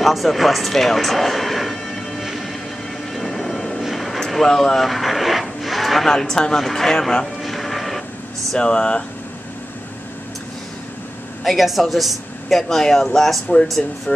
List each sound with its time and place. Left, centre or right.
0.0 s speech: centre
2.2 s music: centre
3.1 s vehicle: centre
4.3 s speech: centre
7.4 s music: centre
8.5 s speech: left
11.4 s speech: centre